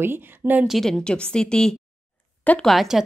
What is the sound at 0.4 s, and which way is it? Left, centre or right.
Speech, right.